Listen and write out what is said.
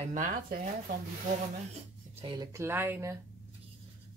Maten, hè, van die vormen. Je hebt hele kleine.